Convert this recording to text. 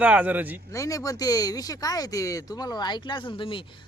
10,000ची. नाही नाही, पण ते विषय काय आहे ते तुम्हाला ऐकलं असेल तुम्ही.